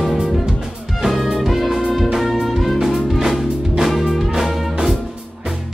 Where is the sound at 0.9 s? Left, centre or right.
Centre.